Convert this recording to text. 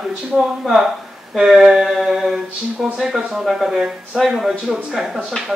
うちも今、信仰生活の中で最後の一度使い果たしちゃった。